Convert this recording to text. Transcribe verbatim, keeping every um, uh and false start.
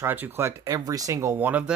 Try to collect every single one of them.